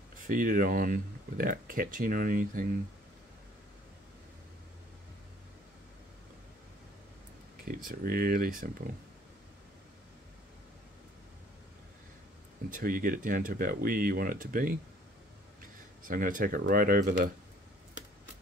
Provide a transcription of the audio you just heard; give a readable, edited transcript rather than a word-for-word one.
Feed it on without catching on anything. Keeps it really simple until you get it down to about where you want it to be. So I'm going to take it right over the